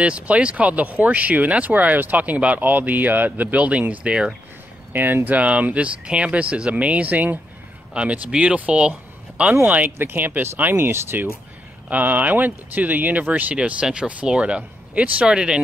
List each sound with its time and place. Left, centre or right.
0.0 s speech: right
3.5 s speech: right
4.9 s speech: right
9.8 s speech: right
11.9 s speech: right; by 15.6 s centre